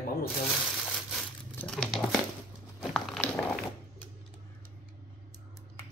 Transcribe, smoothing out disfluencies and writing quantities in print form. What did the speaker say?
Bóng được không?